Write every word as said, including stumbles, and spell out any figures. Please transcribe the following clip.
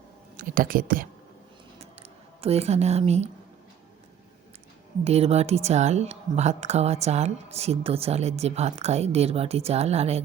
এটা খেতে। তো এখানে আমি দেড় বাটি চাল, ভাত খাওয়া চাল, সিদ্ধ চালের যে ভাত খাই, দেড় বাটি চাল আর এক।